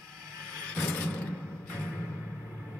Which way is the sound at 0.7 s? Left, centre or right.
Centre.